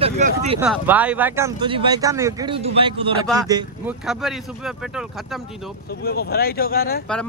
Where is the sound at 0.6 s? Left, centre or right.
Centre.